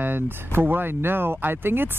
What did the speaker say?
And for what I know, I think it's